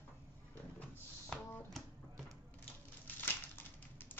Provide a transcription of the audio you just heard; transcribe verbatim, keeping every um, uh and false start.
Brandon Saad.